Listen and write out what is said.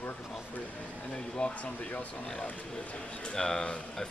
Working well for you. I know you walked some, but you also only allowed 2 hits. I